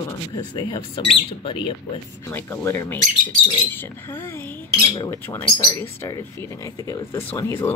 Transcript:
Because they have someone to buddy up with, like a littermate situation. Hi. I remember which one I already started feeding. I think it was this one. He's a little